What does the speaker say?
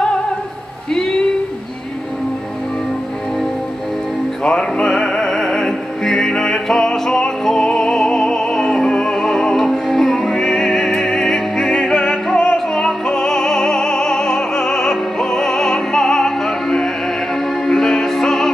Fini. Carmen, il est temps encore, oui, il est temps encore, oh ma Carmen, les